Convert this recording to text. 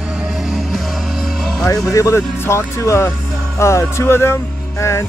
I was able to talk to two of them, and